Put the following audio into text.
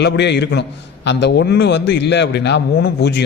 நல்லபடியாக இருக்கணும். அந்த 1 வந்து இல்லை அப்படின்னா 3 0.